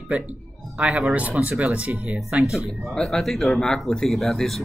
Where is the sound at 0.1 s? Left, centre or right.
Right.